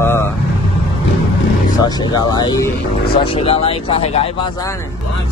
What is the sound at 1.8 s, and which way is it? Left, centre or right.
Speech, centre.